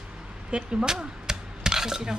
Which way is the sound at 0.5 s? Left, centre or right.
Centre.